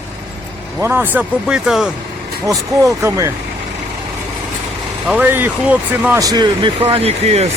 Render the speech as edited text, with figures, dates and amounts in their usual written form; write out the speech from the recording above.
Вона вся побита осколками. Але і хлопці наші механіки.